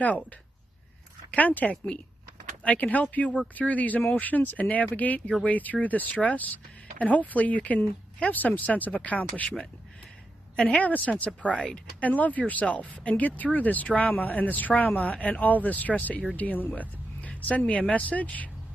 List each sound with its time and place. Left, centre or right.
1.3 s speech: left
10.5 s a woman's voice: centre
10.8 s speech: left